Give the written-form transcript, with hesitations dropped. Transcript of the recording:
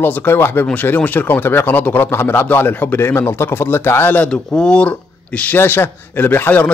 أصدقائي واحبابي المشاهدين ومشتركي ومتابعي قناة ديكورات محمد عبده، على الحب دائما نلتقي بفضل الله تعالى. ديكور الشاشة اللي بيحير.